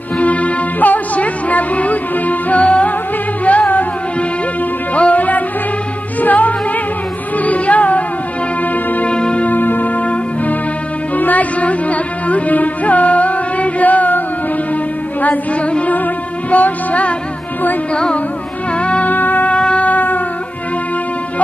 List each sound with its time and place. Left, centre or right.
0.2 s music: left
4.9 s music: left
9.0 s music: left
9.5 s music: left
11.1 s music: left
16.4 s music: left
18.8 s music: left
19.0 s music: left
19.5 s shofar: left
19.9 s music: left